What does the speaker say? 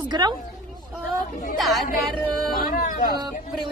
Greu? Da, dar.